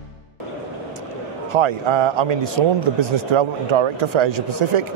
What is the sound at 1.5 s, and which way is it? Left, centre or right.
A man's voice, right.